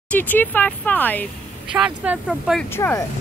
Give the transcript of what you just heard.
255, transferred from boat truck.